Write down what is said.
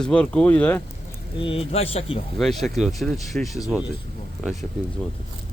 Z worku ile? 20 kilo. 20 kilo, czyli 30 zł. 25 zł.